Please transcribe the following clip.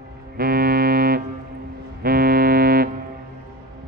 (no speech)